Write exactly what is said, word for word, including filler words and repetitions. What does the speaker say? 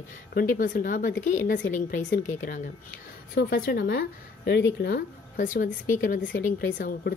Twenty percent லாபத்துக்கு என்ன selling ப்ரைஸ்ன்னு கேட்குறாங்க. ஸோ ஃபஸ்ட்டு நம்ம எழுதிக்கலாம். ஃபஸ்ட்டு வந்து ஸ்பீக்கர் வந்து செல்லிங் ப்ரைஸ் அவங்க கொடுத்து.